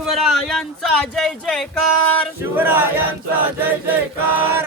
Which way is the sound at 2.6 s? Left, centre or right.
Centre.